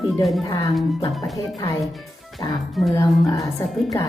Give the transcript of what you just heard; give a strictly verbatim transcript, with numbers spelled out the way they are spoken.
ที่เดินทางกลับประเทศไทยจากเมืองสตุตการ์